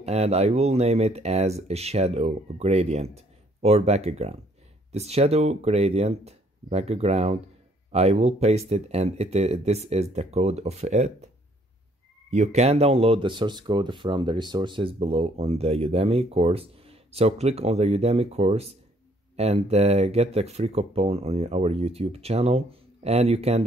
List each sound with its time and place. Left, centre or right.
0.0 s speech: right
12.3 s speech: right